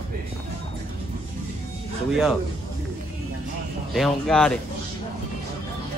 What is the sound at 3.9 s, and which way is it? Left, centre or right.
Speech, centre.